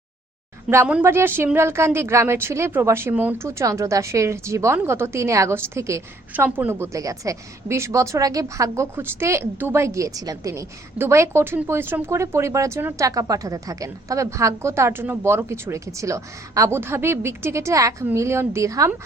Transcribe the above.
ব্রাহ্মণবাড়িয়ার শিমরালকান্দি গ্রামের ছেলে প্রবাসী মন্টু চন্দ্র দাসের জীবন গত 3 আগস্ট থেকে সম্পূর্ণ বদলে গেছে। 20 বছর আগে ভাগ্য খুঁজতে দুবাই গিয়েছিলেন তিনি। দুবাইয়ে কঠিন পরিশ্রম করে পরিবারের জন্য টাকা পাঠাতে থাকেন। তবে ভাগ্য তার জন্য বড় কিছু রেখেছিল। Abu Dhabi big টিকেটে 1 million দিরহাম।